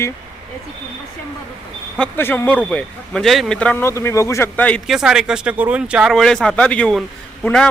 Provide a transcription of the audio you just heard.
याची किंमत 100 रुपये. फक्त 100 रुपये. म्हणजे मित्रांनो, तुम्ही बघू शकता, इतके सारे कष्ट करून चार वेळेस हातात घेऊन पुन्हा.